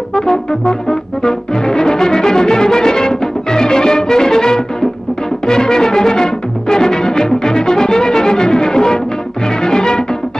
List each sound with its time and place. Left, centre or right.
0.1 s brass instrument: left
5.5 s music: left